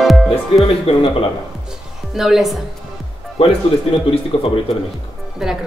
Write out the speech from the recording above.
Describe México en una palabra. Nobleza. ¿Cuál es tu destino turístico favorito de México? Veracruz.